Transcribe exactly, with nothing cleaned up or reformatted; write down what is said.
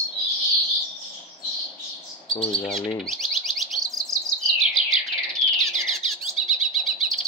Coisa linda.